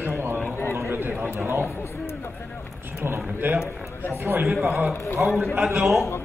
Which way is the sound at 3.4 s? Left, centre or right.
Right.